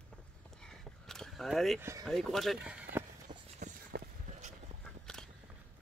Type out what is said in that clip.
Allez, allez, courage.